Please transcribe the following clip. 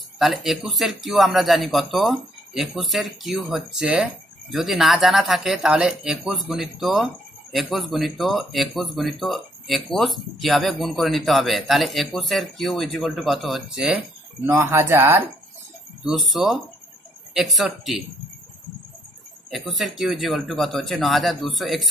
তাহলে 21-এর কিউ আমরা জানি কত? 21-এর কিউ হচ্ছে, যদি না জানা থাকে তাহলে 21 গুণিত 21 গুণিত 21 গুণিত 21 কি হবে, গুণ করে নিতে হবে। তাহলে 21-এর Q is equal to কত হচ্ছে? 9261। 21-এর Q is equal to কত হচ্ছে? 9261।